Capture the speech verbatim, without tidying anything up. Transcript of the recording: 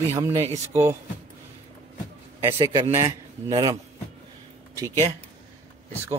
अभी हमने इसको ऐसे करना है नरम, ठीक है। इसको।